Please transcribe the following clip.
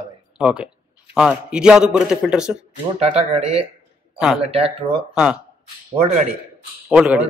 Okay. ಹಾಂ, ಇದು ಯಾವ್ದಕ್ಕೆ ಬರುತ್ತೆ ಫಿಲ್ಟರ್ಸು? ಇವು ಟಾಟಾ ಗಾಡಿ, ಆಮೇಲೆ ಟ್ರ್ಯಾಕ್ಟ್ರು, ಓಲ್ಡ್ ಗಾಡಿ. ಓಲ್ಡ್ ಗಾಡಿ.